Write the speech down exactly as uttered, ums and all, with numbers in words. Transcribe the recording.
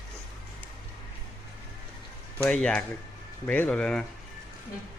เพื่ออยากเบสหรอเลยนะ